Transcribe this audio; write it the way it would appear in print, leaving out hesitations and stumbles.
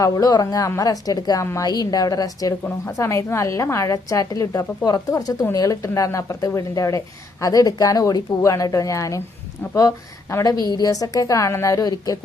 അവള് ഉറങ്ങുക, അമ്മ റെസ്റ്റ് എടുക്കുക, അമ്മായി ഉണ്ട് അവിടെ റെസ്റ്റ് എടുക്കണു. ആ സമയത്ത് നല്ല മഴച്ചാറ്റൽ കിട്ടും. അപ്പോൾ പുറത്ത് കുറച്ച് തുണികൾ ഇട്ടിട്ടുണ്ടായിരുന്നു അപ്പുറത്തെ വീടിന്റെ അവിടെ. അത് എടുക്കാൻ ഓടി പോവാണ് കേട്ടോ ഞാൻ. അപ്പോൾ നമ്മുടെ വീഡിയോസൊക്കെ കാണുന്നവർ ഒരിക്കൽ